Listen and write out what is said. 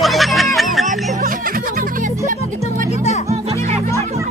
Dito kita.